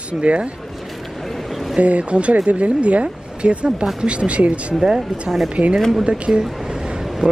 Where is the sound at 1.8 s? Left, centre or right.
Right.